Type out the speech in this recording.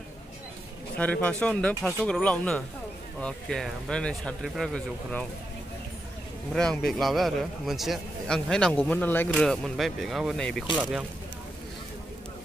550 होनदों, 500 ग्रोब लावनो। अके, ओमफ्राय नै साद्रिफ्रा गोजौफ्राव। ओमफ्राय आं बेग लाबाय आरो मोनसे, आंहाय नांगौमोन नालाय ग्रोब मोनबाय बेगाबो, नै बेखौ लाबाय आं।